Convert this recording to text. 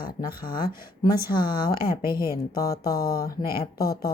นะคะ เมื่อเช้าแอบไปเห็นตอตอในแอปตอตอ